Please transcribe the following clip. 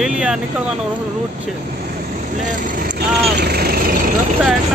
Daily આ નીકળવાનો route છે, એટલે આ રસ્તા એટલા.